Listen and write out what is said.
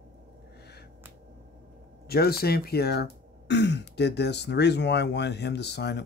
Joe St. Pierre did this, and the reason why I wanted him to sign it